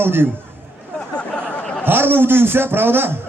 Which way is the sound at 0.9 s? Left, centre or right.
Centre.